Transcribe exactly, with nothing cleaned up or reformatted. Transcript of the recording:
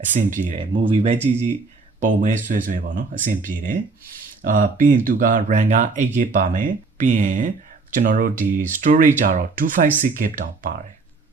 အဆင်ပြေတယ် movie ပဲကြည့်ကြည့်ပုံပဲဆွဲဆွဲပေါ့နော်အဆင်ပြေတယ်အာပြီးရင်သူက RAM က eight G B ပါမယ်ပြီးရင်ကျွန်တော်တို့ဒီ storage ကျတော့ two hundred fifty-six G B တောင်ပါတယ်။